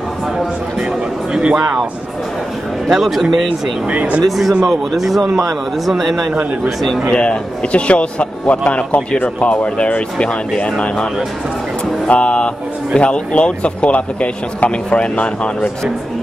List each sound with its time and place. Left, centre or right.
1.3 s speech: right
2.9 s speech: centre
3.8 s speech: right
4.2 s speech: centre
7.2 s a man's voice: left
10.1 s a man's voice: left